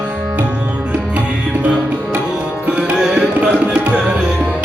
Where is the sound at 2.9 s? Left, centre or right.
Centre.